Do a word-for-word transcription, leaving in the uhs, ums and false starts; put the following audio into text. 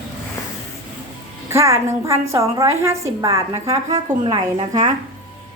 ค่ะ หนึ่งพันสองร้อยห้าสิบ บาทนะคะ ผ้าคลุมไหล่นะคะ